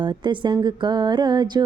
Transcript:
સત્સંગ કરજો.